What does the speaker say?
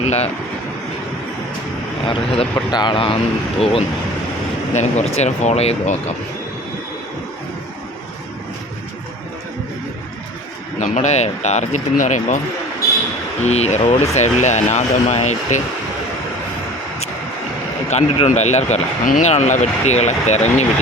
അർഹതപ്പെട്ട ആളാണെന്ന് തോന്നുന്നു. എന്തായാലും കുറച്ച് നേരം ഫോളോ ചെയ്ത് നോക്കാം. നമ്മുടെ ടാർഗറ്റ് എന്ന് പറയുമ്പോൾ ഈ റോഡ് സൈഡിൽ അനാഥമായിട്ട് കണ്ടിട്ടുണ്ട് എല്ലാവർക്കും അറിയാം. അങ്ങനെയുള്ള വ്യക്തികളെ തെരഞ്ഞു.